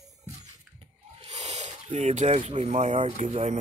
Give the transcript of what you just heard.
See, it's actually my art because I'm